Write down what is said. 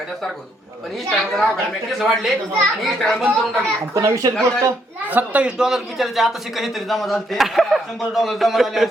सारखं होतो. पण इंस्टाग्रामच्या नावाखाली मी केस वाढले आणि इंस्टाग्राम बंद करून टाकले. आणि पुन्हा विशेष गोष्ट, $27 बिचाराचे आता कधीतरी जमा झालते, $100 जमा झाले.